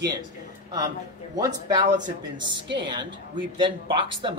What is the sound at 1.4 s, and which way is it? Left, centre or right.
Speech, centre.